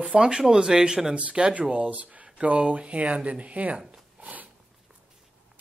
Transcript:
Functionalization and schedules go hand in hand.